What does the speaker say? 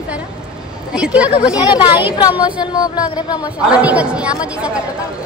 ଦେଖିବାକୁ ଭୁଲି ଭାଇ, ପ୍ରମୋସନ, ମୋ ବ୍ଲଗରେ ପ୍ରମୋସନ। ଠିକ ଅଛି, ଆମ ଦିଶା।